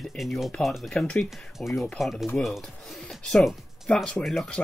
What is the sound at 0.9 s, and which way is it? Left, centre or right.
Speech, centre.